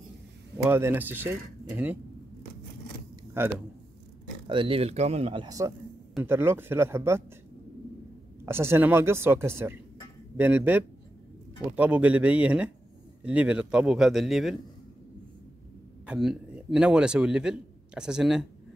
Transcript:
وهذا نفس الشيء هني، هذا هو، هذا ال level كامل مع الحصى. interlock ثلاث حبات، على أساس انه ما اقص واكسر بين ال pipe والطابوق اللي بيه هنا. ال level الطابوق هذا ال level من أول أسوي ال level على أساس انه.